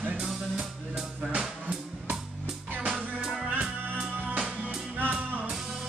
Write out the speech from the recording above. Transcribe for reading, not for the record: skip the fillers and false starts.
And all the love that I found, it wasn't around, no.